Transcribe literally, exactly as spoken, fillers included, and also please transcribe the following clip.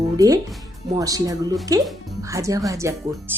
করে মশলাগুলোকে ভাজা ভাজা করছি।